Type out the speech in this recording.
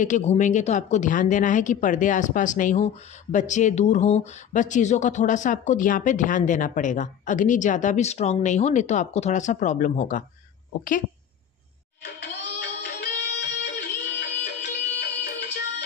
लेके घूमेंगे तो आपको ध्यान देना है कि पर्दे आसपास नहीं हो, बच्चे दूर हों, बस चीज़ों का थोड़ा सा आपको यहाँ पे ध्यान देना पड़ेगा। अग्नि ज़्यादा भी स्ट्रांग नहीं हो, नहीं तो आपको थोड़ा सा प्रॉब्लम होगा। ओके।